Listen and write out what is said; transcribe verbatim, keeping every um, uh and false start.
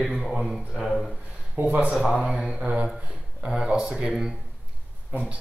Und äh, Hochwasserwarnungen äh, äh, rauszugeben. Und